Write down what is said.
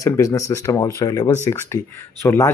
Business system also available 60. So large.